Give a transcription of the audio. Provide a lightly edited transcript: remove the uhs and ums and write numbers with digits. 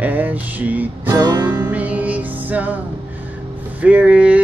As she told me, son, fear.